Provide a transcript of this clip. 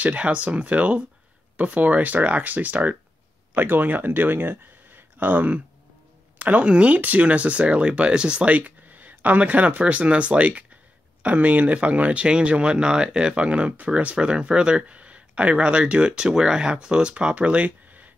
Should have some filled before I actually start like going out and doing it. I don't need to necessarily, but it's just like I'm the kind of person that's like, I mean, if I'm going to change and whatnot, if I'm going to progress further and further, I rather do it to where I have clothes properly.